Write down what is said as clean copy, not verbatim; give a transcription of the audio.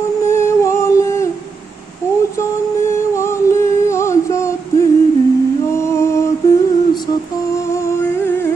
जाने वाले ओ जाने वाले आजा तेरी याद सताए।